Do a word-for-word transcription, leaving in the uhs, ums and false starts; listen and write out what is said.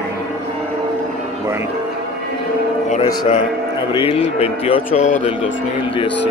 Bueno, ahora es abril veintiocho del dos mil dieciocho.